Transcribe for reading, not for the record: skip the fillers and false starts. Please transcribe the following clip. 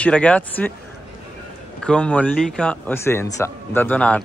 Ragazzi, con mollica o senza, da Donato.